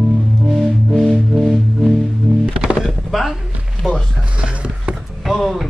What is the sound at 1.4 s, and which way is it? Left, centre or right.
Music, centre.